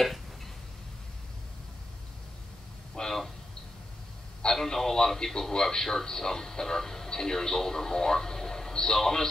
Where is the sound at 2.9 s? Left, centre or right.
Centre.